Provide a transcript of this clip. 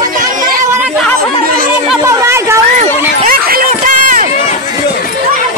ए कलूटा।